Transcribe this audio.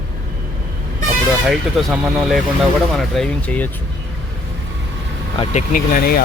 అప్పుడు హైట్తో సంబంధం లేకుండా కూడా మనం డ్రైవింగ్ చేయొచ్చు. ఆ టెక్నిక్లు అనేవి.